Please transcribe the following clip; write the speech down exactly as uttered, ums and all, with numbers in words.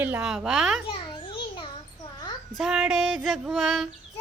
लावा, झाडे लावा, झाडे जगवा.